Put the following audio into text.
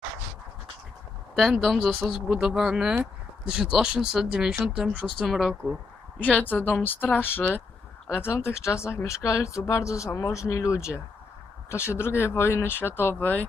Ten dom został zbudowany w 1896 roku. Dzisiaj ten dom straszy, ale w tamtych czasach mieszkali tu bardzo zamożni ludzie. W czasie II wojny światowej.